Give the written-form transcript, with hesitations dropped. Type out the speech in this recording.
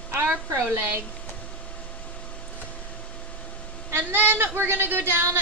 Our ProLeg. And then we're going to go down